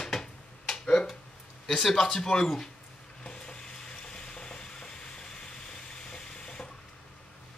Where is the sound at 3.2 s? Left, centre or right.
Left.